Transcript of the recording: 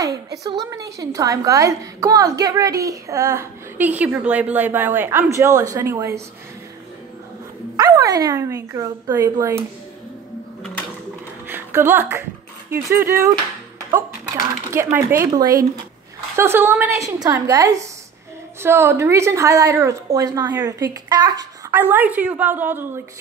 It's elimination time, guys. Come on, get ready. You can keep your Beyblade, by the way. I'm jealous anyways. I want an anime girl Beyblade. Good luck. You too, dude. Oh, God, get my Beyblade. So it's elimination time, guys. So the reason Highlighter is always not here is because actually, I lied to you about all those.